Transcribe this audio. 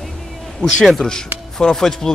Os centros foram feitos pelo